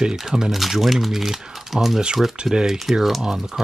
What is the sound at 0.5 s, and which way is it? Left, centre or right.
Speech, centre.